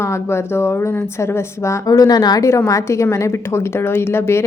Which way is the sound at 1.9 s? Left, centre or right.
Left.